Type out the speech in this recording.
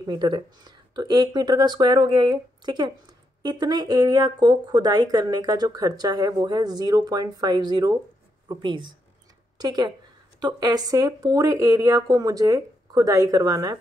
Metre है, तो 1 metre का स्क्वायर हो गया ये, ठीक है। इतने एरिया को खुदाई करने का जो खर्चा है वो है 0.50 रुपीज़, ठीक है। तो ऐसे पूरे एरिया को मुझे खुदाई करवाना है।